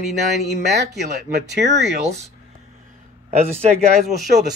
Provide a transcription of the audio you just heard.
Immaculate Materials. As I said, guys, we'll show the